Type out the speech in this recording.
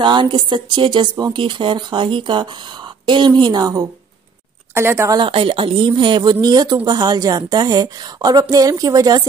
के सच्चे जज्बों की खैर ख्वाही का इल्म ही ना हो। अल्लाह ताला अलीम है, वो नीयतों का हाल जानता है और वो अपने इल्म की वजह से।